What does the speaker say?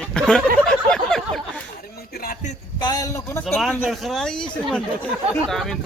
अरे मग ते रात्री कळायला नको ना. जबान लडखडाई श्रीमंत. आम्ही.